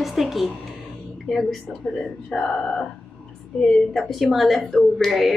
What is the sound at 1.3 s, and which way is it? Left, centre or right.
Speech, centre.